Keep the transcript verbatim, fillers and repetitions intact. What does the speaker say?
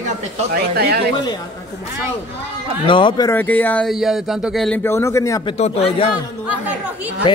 Ahí está ya. Huele a, a como asado. No, pero es que ya, ya de tanto que limpia uno que ni apetoto ya. Hasta rojito.